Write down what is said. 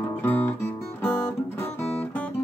(no speech)